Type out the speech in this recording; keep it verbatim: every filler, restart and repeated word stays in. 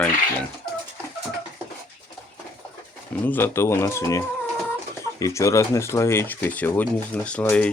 Карантин. Ну, зато вона сьогодні і вчора знесла яєчко, і сьогодні знесла яєчко.